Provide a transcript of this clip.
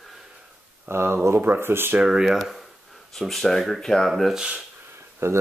A little breakfast area, some staggered cabinets, and